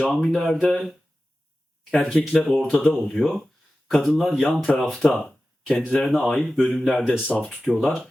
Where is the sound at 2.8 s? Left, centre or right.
Left.